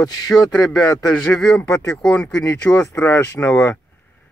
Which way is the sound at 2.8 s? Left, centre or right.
Left.